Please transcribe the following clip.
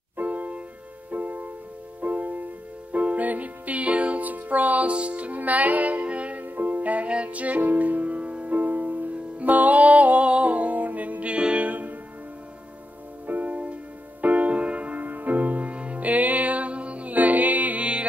Rainy fields of frost and magic morning dew in late.